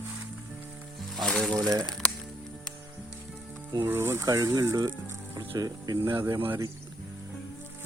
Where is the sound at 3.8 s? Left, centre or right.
Right.